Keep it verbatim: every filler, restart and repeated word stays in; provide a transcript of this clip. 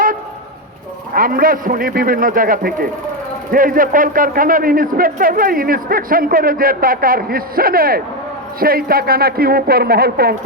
আমরা শুনি বিভিন্ন জায়গা থেকে যে এই যে কলকারখানার ইন্সপেক্টররা ইন্সপেকশন করে যে টাকার হিস্সা নেয়, সেই টাকা নাকি উপর মহল পর্যন্ত।